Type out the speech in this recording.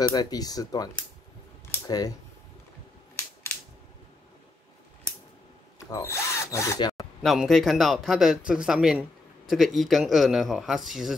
在第四段，OK，好，那就这样。那我们可以看到它的这个上面这个1跟2呢，它其实。